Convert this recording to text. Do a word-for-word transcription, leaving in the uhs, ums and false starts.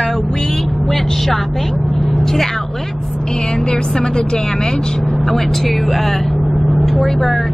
So we went shopping to the outlets, and there's some of the damage. I went to uh, Tory Burch.